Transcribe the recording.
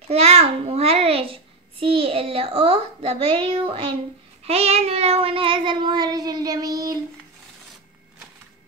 Clown مهرج، CLOWN. هيا نلون هذا المهرج الجميل.